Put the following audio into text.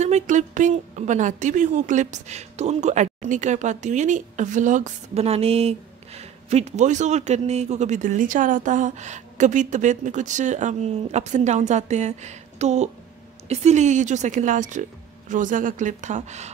मैं क्लिपिंग बनाती भी हूँ क्लिप्स, तो उनको एडिट नहीं कर पाती हूँ, यानी व्लॉग्स बनाने, वॉइस ओवर करने को कभी दिल नहीं चाह रहा था, कभी तबीयत में कुछ ups and downs आते हैं, तो इसीलिए ये जो सेकंड लास्ट रोज़ा का क्लिप था।